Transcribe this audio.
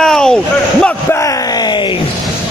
Mukbang!